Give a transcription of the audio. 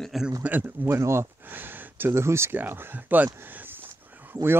And went off to the Hooskow. But we